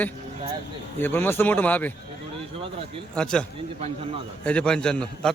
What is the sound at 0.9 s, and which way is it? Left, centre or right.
Speech, centre.